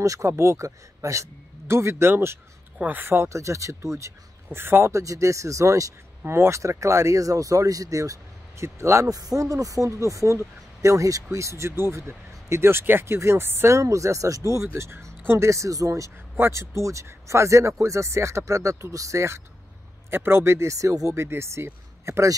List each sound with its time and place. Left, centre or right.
0.0 s speech: right
6.2 s speech: right
9.1 s speech: right
16.3 s speech: right